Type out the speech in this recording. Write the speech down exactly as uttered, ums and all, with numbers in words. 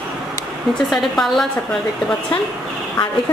নিচের সাইডে পাল্লা আছে, আপনারা দেখতে পাচ্ছেন। আর এখানে।